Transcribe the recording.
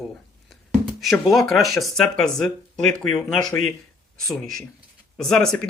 Щоб була краща сцепка з плиткою нашої суміші. Зараз я піду.